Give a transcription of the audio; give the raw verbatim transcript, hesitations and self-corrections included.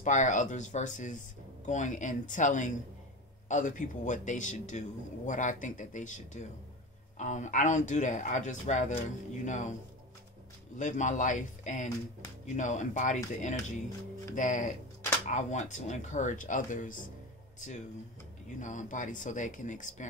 Others versus going and telling other people what they should do, what I think that they should do. Um, I don't do that. I just rather, you know, live my life and, you know, embody the energy that I want to encourage others to, you know, embody so they can experience.